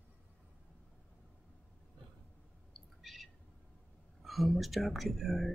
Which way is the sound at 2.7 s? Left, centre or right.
Centre.